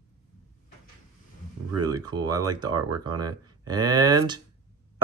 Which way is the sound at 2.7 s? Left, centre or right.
Right.